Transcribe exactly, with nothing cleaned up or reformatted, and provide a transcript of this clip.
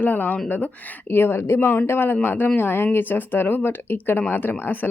అలా ఉండదు. ఎవరిది బాగుంటే వాళ్ళది మాత్రం న్యాయంగా ఇచ్చేస్తారు. బట్ ఇక్కడ మాత్రం అసలు.